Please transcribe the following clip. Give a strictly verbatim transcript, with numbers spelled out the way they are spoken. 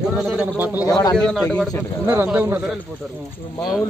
బట్టలు ఉన్నారు, అంతే ఉన్నారు. మా ఊళ్ళో.